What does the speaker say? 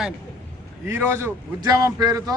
ఈరోజు ఉద్యమం పేరుతో.